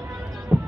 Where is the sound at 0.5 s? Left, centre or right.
Right.